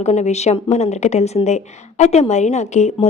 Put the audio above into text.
పాల్గొన్న విషయం మనందరికీ తెలిసిందే. అయితే మరీనాకి.